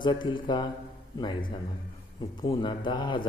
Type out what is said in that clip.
जातील का? नाही जाणार. मग पुन्हा 10,000.